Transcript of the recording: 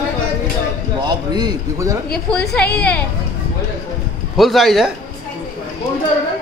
बाप रे, देखो जरा, ये फुल साइज है। फुल साइज है।